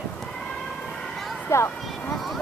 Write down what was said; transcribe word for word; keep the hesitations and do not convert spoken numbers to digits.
Go. I have to go.